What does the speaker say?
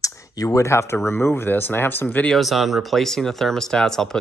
You would have to remove this, and I have some videos on replacing the thermostats. I'll put